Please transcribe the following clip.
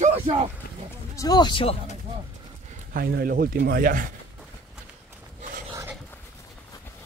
Chucho. Ay, no, y los últimos allá.